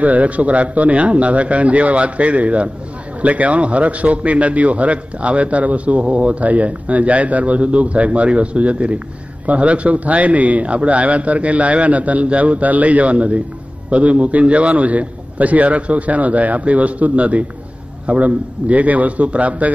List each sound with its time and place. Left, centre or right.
0.0 s a man's voice: right